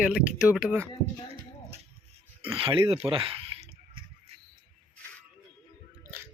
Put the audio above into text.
ಎಲ್ಲ ಕಿತ್ತು ಹೋಗ್ಬಿಟ್ಟದ, ಹಳಿದ ಪೂರ.